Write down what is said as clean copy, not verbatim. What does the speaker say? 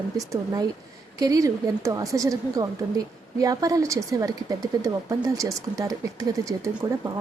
కనిపిస్తూ ఉన్నాయి. కెరీరు ఎంతో ఆశాజనకంగా ఉంటుంది. వ్యాపారాలు చేసేవారికి పెద్ద పెద్ద ఒప్పందాలు చేసుకుంటారు. వ్యక్తిగత జీవితం కూడా బాగుంటుంది.